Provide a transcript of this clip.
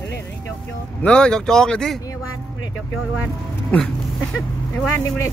เล่นนี่จอกจอก เนยจอกจอกเลยที่ นี่วันเล่นจอกจอกวัน วันนี่เล่น